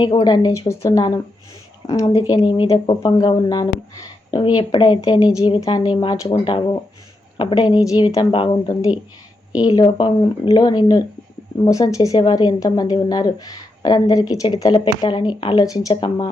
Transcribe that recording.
కూడా నేను చూస్తున్నాను. అందుకే నీ మీద కోపంగా ఉన్నాను. నువ్వు ఎప్పుడైతే నీ జీవితాన్ని మార్చుకుంటావో అప్పుడే నీ జీవితం బాగుంటుంది. ఈ లోకంలో నిన్ను మోసం చేసేవారు ఎంతోమంది ఉన్నారు. వారందరికీ చెడు తల పెట్టాలని ఆలోచించకమ్మా.